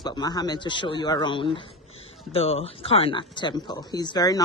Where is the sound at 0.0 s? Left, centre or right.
Centre.